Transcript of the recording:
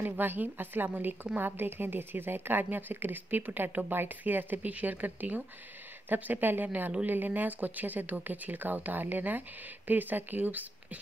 वाहिम अस्सलाम वालेकुम। आप देख रहे हैं देसी ज़ायका। आज मैं आपसे crispy potato bytes की रेसिपी शेयर करती हूँ। सबसे पहले हमने आलू ले लेना है, उसको अच्छे से धो के छिलका उतार लेना है। फिर इसका क्यूब्स।